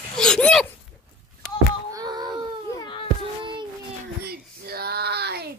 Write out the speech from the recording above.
No! Oh, dang it, we died.